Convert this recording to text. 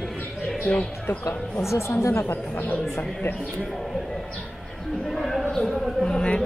病気とか、お医者さんじゃなかったかな、ウさんって。ね。